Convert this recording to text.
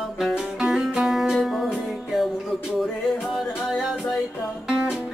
তুই কাঁদলে পরে কেমন করে হারায়া যাইতাম।